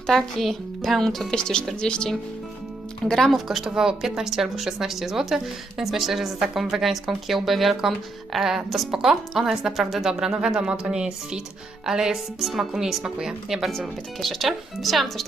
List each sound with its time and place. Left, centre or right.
0.1 s speech: centre
1.4 s speech: centre
3.0 s speech: centre
3.3 s speech: centre
3.8 s a woman's voice: centre
11.9 s a woman's voice: centre
13.7 s speech: centre